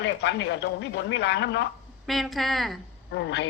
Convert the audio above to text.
เลขฝันนี่ก็ต้องมีบนมีลางนำเนาะ แม่นค่ะ ให้